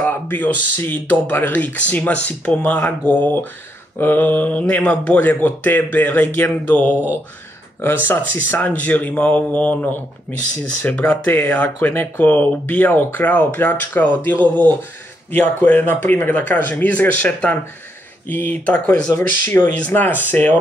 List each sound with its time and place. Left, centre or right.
0.0 s speech: left